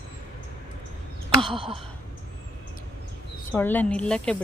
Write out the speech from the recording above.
ಆಹಾ, ಸೊಳ್ಳೆ ನಿಲ್ಲಕ್ಕೆ.